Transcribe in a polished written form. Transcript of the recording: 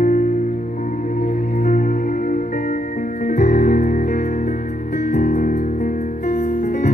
(no speech)